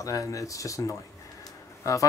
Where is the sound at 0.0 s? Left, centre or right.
Left.